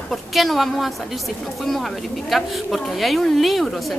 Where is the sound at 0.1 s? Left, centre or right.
Centre.